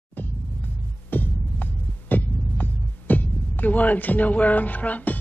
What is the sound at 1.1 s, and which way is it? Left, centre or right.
Throbbing, left.